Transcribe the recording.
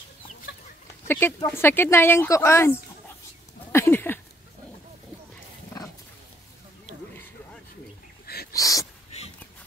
Sakit, sakit na yung kuan.